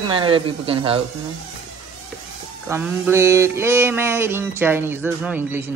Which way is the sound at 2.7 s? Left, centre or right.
Centre.